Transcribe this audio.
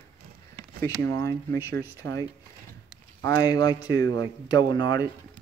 Fishing line, make sure it's tight. I like to like double knot it.